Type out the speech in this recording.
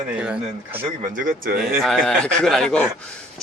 있는 가족이 먼저겠죠. 예, 그건 아니고.